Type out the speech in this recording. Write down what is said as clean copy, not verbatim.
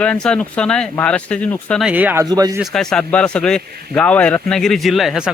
सगळ्यांचं नुकसान आहे, महाराष्ट्राचे नुकसान आहे. हे आजूबाजूचे काय 7-12 सगळे गाव आहे, रत्नागिरी जिल्हा आहे, ह्या.